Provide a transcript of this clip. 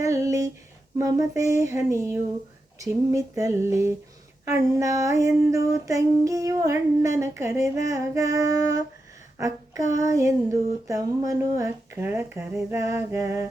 ಅಲ್ಲಿ ಮಮತೆ ಹನಿಯು ಚಿಮ್ಮಿತಲ್ಲಿ. ಅಣ್ಣ ಎಂದು ತಂಗಿಯು ಅಣ್ಣನ ಕರೆದಾಗ, ಅಕ್ಕ ಎಂದು ತಮ್ಮನು ಅಕ್ಕಳ ಕರೆದಾಗ.